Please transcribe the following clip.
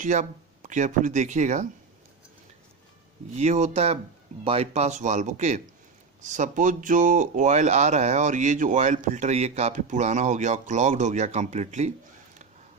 आप केयरफुली देखिएगा, ये होता है bypass valve. Okay, suppose जो ऑयल आ रहा है और ये जो ऑयल फिल्टर है ये काफ़ी पुराना हो गया और क्लॉग्ड हो गया कम्प्लीटली।